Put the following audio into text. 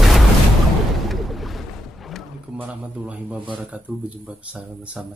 Assalamualaikum warahmatullahi wabarakatuh. Berjumpa bersama